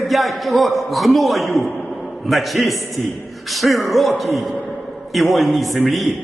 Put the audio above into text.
Смердящого гною на чистій, широкій і вольній землі.